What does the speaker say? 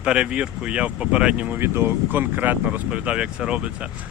Перевірку. Я в попередньому відео конкретно розповідав, як це робиться.